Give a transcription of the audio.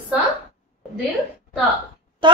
Sa, din, ta.